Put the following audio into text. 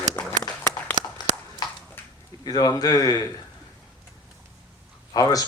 இதை வந்து ஆகஸ்ட்.